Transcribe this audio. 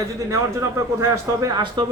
যদি নেওয়ার জন্য আপনার কোথায় আসতে হবে? আসতে হবে।